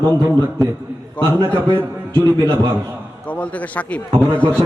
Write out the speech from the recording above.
বন্ধন রাখতে আহনা কাপের জুড়ি মেলা ভার। কমল থেকে সাকিব। আবার একবার।